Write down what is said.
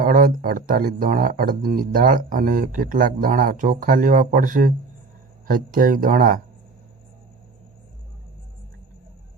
અડદ, 48 દાણા અડદની દાળ અને કેટલાક દાણા ચોખા લેવા પડશે. 27 દાણા.